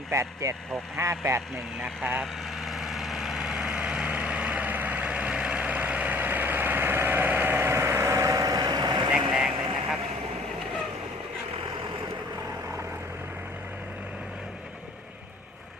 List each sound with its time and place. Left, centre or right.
0.1 s speech: right
2.2 s vehicle: centre; by 9.1 s right
9.3 s vehicle: centre